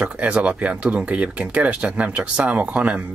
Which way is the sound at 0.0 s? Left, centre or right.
Centre.